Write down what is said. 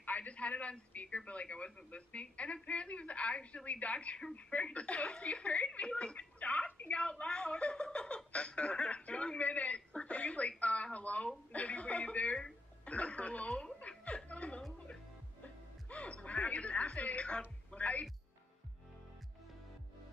I just had it on speaker, but like I wasn't listening. And apparently it was actually Dr. Birch. So he heard me like talking out loud for 2 minutes. And he was like, hello? Is anybody there? Hello? Hello? What happened after the cut? What I